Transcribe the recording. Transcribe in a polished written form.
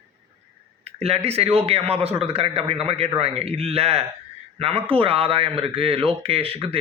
இல்லாட்டி சரி ஓகே அம்மா அப்பா சொல்கிறது கரெக்ட் அப்படின்ற மாதிரி கேட்டுருவாங்க. இல்லை, நமக்கு ஒரு ஆதாயம் இருக்குது, லோகேஷுக்கு.